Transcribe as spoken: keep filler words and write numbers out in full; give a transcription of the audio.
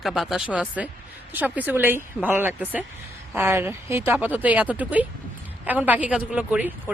বাতাসও আছে, তো সব কিছুগুলোই ভালো লাগতেছে। আর এই তো আপাতত এতটুকুই, এখন বাকি কাজগুলো করি।